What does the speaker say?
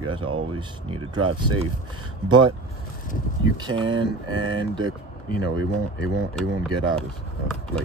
You guys always need to drive safe, but you can, and you know, it won't get out of place.